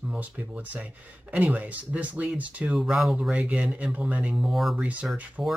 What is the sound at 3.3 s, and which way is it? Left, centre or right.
Speech, centre.